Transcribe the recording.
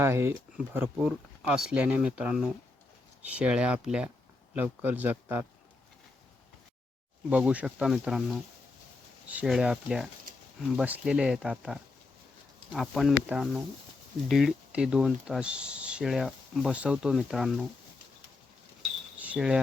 आहे भरपूर असल्याने मित्रांनो, शेळ्या आपल्या लवकर जगतात. बघू शकता मित्रांनो, शेळ्या आपल्या बसलेल्या आहेत. आता आपण मित्रांनो 1.5 ते 2 तास शेळ्या बसवतो मित्रांनो. शेळ्या.